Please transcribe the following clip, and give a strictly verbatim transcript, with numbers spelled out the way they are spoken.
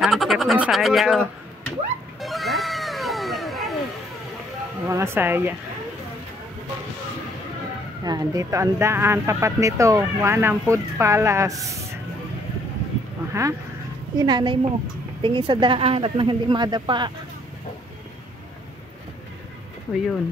Ang cute ng saya, oh. Mga saya. Yan, dito ang daan. Tapat nito, Wanang Food Palace. Aha. Inanay mo. Tingin sa daan at nang hindi madapa. O yun.